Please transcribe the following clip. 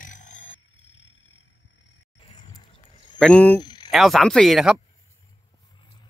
เป็น L34 นะครับ